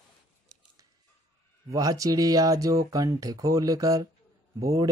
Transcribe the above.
वह चिड़िया जो कंठ खोल कर। बूढ़े।